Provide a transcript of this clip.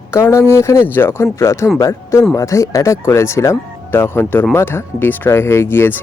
কারণ আমি এখানে যখন প্রথমবার তোর মাথায় অ্যাটাক করেছিলাম তখন তোর মাথা ডিস্ট্রয় হয়ে গিয়েছিল।